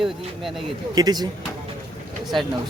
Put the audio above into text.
होती, मी नाही घेतली. कितीची? 950.